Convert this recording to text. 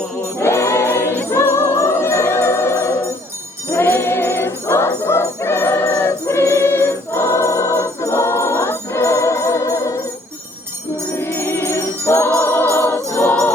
День чудес! Христос воскрес! Христос воскрес! Христос.